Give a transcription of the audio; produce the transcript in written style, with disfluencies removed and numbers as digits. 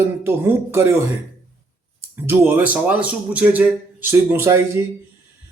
તો હું કર્યો હે? જુઓ, હવે સવાલ શું પૂછે છે શ્રી ગુસાઈજી?